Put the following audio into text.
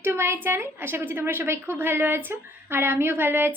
To my channel. আশা করছি তোমরা সবাই খুব ভালো আছো আর আমিও ভালো আছি।